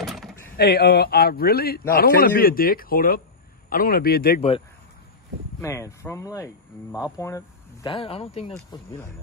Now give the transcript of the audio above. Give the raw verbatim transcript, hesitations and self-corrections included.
Hey, uh, I really, I don't want Now, can to be a you- dick. Hold up. I don't want to be a dick, but man, from like my point of that, I don't think that's supposed to be like that.